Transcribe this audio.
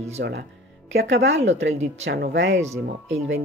Isola, che a cavallo tra il XIX e il